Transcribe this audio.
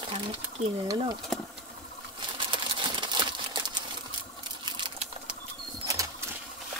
Thằng kia nữa nó.